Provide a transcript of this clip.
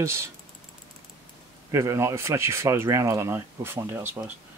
Whether or not it actually flows round, I don't know. We'll find out, I suppose.